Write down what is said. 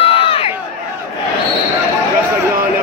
Ref's like, no, never.